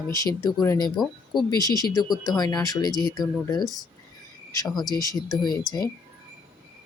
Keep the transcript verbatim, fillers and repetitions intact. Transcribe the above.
আমি সিদ্ধ করে নেব। খুব বেশি সিদ্ধ করতে হয় না আসলে, যেহেতু নুডলস সহজেই সিদ্ধ হয়ে যায়।